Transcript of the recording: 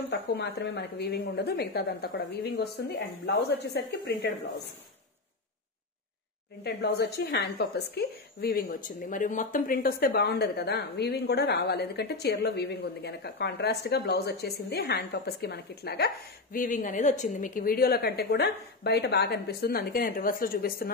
తక్కువ మాత్రమే మనకి వీవింగ్ ఉండదు, మిగతాదంతా కూడా వీవింగ్ వస్తుంది. అండ్ బ్లౌజ్ వచ్చేసరికి ప్రింటెడ్ బ్లౌజ్ వచ్చి హ్యాండ్ పర్పస్ కి వీవింగ్ వచ్చింది. మరి మొత్తం ప్రింట్ వస్తే బాగుండదు కదా, వీవింగ్ కూడా రావాలి, ఎందుకంటే చీరలో వీవింగ్ ఉంది కనుక. కాంట్రాస్ట్ గా బ్లౌజ్ వచ్చేసింది, హ్యాండ్ పర్పస్ కి మనకి ఇట్లాగా వీవింగ్ అనేది వచ్చింది. మీకు ఈ వీడియోలో కంటే కూడా బయట బాగా కనిపిస్తుంది, అందుకే నేను రివర్స్ లో చూపిస్తున్నాను.